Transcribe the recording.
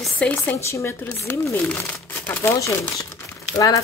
6,5 centímetros, tá bom, gente? Lá na